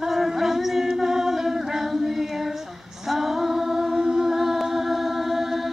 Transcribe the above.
Are running all around the earth. Song.